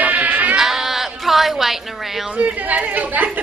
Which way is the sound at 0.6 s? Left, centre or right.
Centre.